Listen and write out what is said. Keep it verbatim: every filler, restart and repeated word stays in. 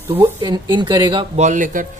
तो वो इन, इन करेगा बॉल लेकर।